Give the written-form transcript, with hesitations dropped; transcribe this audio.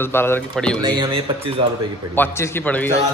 10-12 हज़ार की पड़ी होंगी। नहीं, हमें 25,000 रुपए की पड़ी। 25 की पड़ गई।